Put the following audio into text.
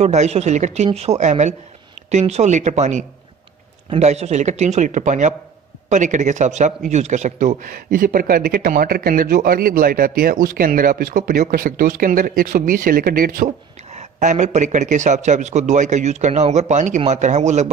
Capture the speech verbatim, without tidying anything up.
ढाई सौ से लेकर तीन सौ एम एल, तीन सौ लीटर पानी, ढाई सौ से लेकर तीन सौ लीटर पानी आप पर एकड़ के हिसाब से आप यूज़ कर सकते हो। इसी प्रकार देखिए टमाटर के अंदर जो अर्ली ब्लाइट आती है उसके अंदर आप इसको प्रयोग कर सकते हो। उसके अंदर एक सौ बीस से लेकर डेढ़ सौ एम एल पर एकड़ के हिसाब से आप इसको दवाई का यूज़ करना होगा। पानी की मात्रा है वो लगभग।